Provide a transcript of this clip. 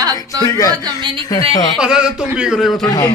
तो ठीक है। रोज हमें नहीं करे हैं। अच्छा, तुम भीग रहे हो थोड़ी।